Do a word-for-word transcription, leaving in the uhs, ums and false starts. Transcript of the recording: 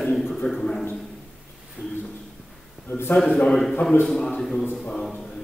You could recommend to use it. Uh, besides this, we already published some articles about uh,